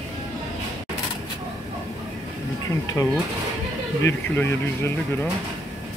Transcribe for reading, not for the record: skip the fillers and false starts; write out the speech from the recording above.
Bütün tavuk 1 kilo 750 gram.